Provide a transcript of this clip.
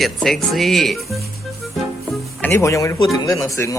7เซ็กซี่ อันนี้ผมยังไม่ได้พูดถึงเรื่องหนังสือ